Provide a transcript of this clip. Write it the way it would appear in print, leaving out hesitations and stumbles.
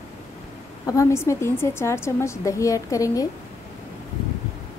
अब हम इसमें 3 से 4 चम्मच दही ऐड करेंगे।